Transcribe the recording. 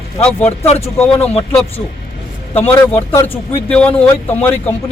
આ વળતર ચૂકવવાનો મતલબ શું? તમારે વળતર ચૂકવી જ દેવાનું હોય તમારી કંપની.